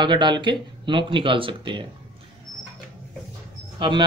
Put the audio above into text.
धागा डाल के नोक निकाल सकते हैं। अब मैं